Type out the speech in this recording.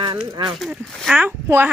อ้าว เอ้าหัว